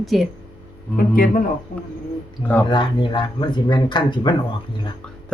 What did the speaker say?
7 07 มันออก ครับ นี่ละ นี่ละ มันสิแม่นคันที่มันออกนี่ละ